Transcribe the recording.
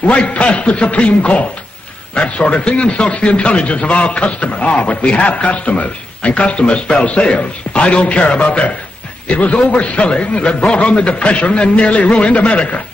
Right past the Supreme Court. That sort of thing insults the intelligence of our customers. Ah, but we have customers, and customers spell sales. I don't care about that. It was overselling that brought on the Depression and nearly ruined America.